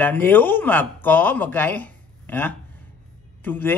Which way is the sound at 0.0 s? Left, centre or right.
Centre.